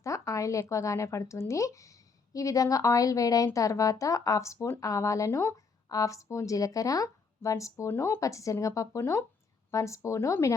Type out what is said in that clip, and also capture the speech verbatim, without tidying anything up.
Oil ఎక్కువగానే పడుతుంది. ఈ విధంగా ఆయిల్ వేడైన తర్వాత హాఫ్ స్పూన్ ఆవాలను, హాఫ్ స్పూన్ జీలకర్ర, వన్ స్పూను పచ్చిశనగపప్పును, వన్ స్పూను మిన.